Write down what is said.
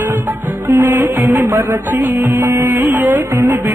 నీటిని మరచి ఏటిని.